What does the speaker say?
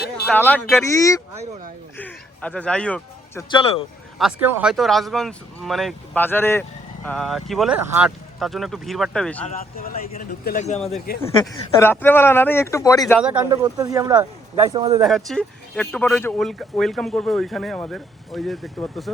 তালা গরিব। আচ্ছা যাই হোক, চলো আজকে হয়তো রাজগঞ্জ মানে বাজারে কি বলে হাট, তার জন্য একটু ভিড়ভাট্টা বেশি। রাত্রেবেলা এখানে ঢুকতে লাগবে আমাদেরকে। রাত্রেবেলা না রে, একটু পরই যা যা কাণ্ড করতেছি আমরা গাইস আমাদের দেখাচ্ছি। একটু পরে ওই যে welcome করবে ওইখানে আমাদের, ওই যে দেখতে পাচ্ছ।